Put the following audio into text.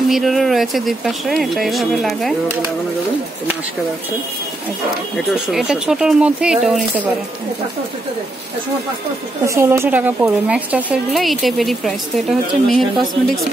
মিররও রয়েছে দুই পাশে, এটা এইভাবে লাগায়, এভাবে লাগানো যাবে। মাস্কারা আছে, এটা ছোটর মধ্যে, এটাও নিতে পারে। তো 1600 টাকা পড়বে ম্যাক্স টাচের গুলো, এই টাইপেরই প্রাইস। তো এটা হচ্ছে মেহের কসমেটিক্স।